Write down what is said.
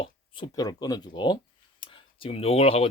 수표를 끊어주고 지금 요걸 하고.